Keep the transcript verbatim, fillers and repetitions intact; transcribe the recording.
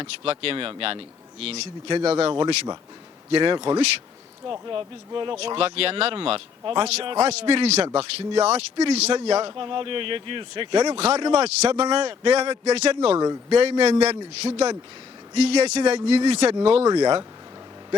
Çıplak yemiyorum yani giyinik. Şimdi kendi adına konuşma. Genel konuş. Yok ya, biz böyle Çıplak yiyenler mi var? Aç, aç bir insan bak şimdi ya, aç bir insan ya. Başkan alıyor yedi yüz sekiz yüz. Benim karnım aç. Sen bana kıyafet versen ne olur? Beymen'den, şundan, İGS'den giydirsen ne olur ya?